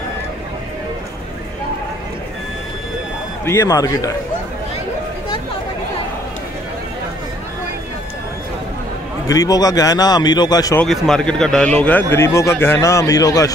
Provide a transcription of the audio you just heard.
तो ये मार्केट है। गरीबों का गहना अमीरों का शौक, इस मार्केट का डायलॉग है। गरीबों का गहना अमीरों का।